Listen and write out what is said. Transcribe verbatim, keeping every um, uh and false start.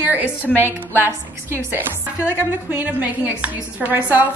Here is to make less excuses. I feel like I'm the queen of making excuses for myself.